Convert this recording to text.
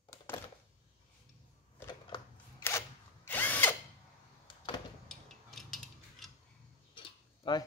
Đây.